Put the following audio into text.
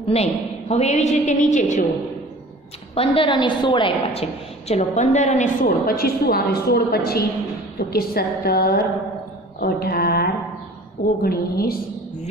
નહીં. હવે એવી જ રીતે નીચે જુઓ, 15 અને 16 આપ્યા છે. ચલો, 15 અને 16 પછી શું આવે? 16 પછી તો કે 17, 18, 19.